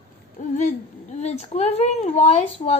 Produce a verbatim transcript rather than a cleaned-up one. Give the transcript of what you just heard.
With, with quivering voice.